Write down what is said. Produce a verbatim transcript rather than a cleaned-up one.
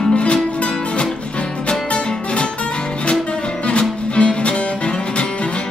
(no speech)